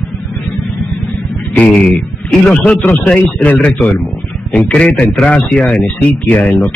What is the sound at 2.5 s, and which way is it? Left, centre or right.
Speech, centre.